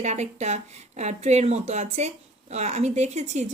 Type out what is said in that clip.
আরেকটা ট্রের মতো আছে। আমি দেখেছি।